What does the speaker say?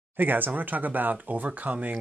Hey guys, I want to talk about overcoming